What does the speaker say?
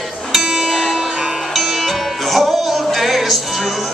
The whole day is through.